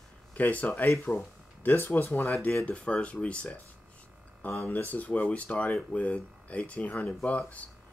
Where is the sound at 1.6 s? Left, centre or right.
Left.